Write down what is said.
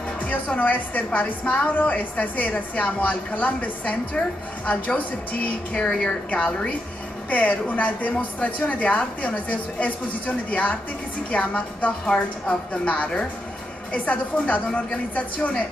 Io sono Esther Paris Mauro e stasera siamo al Columbus Center, al Joseph D. Carrier Gallery, per una dimostrazione di arte, una esposizione di arte che si chiama The Heart of the Matter. È stata fondata un'organizzazione.